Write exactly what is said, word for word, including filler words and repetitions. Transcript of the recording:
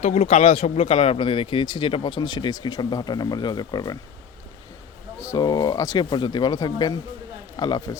যতগুলো কালার সবগুলো কালার আপনাদের দেখিয়ে দিচ্ছি, যেটা পছন্দ সেটা স্ক্রিনশট দিয়ে হটলাইন নাম্বার যোগাযোগ করবেন। সো আজকে পর্যন্ত ভালো থাকবেন, আল্লাহ হাফেজ।